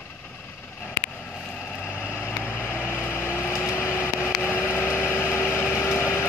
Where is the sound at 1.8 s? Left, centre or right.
Left.